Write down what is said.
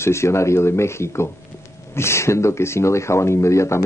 Concesionario de México, diciendo que si no dejaban inmediatamente.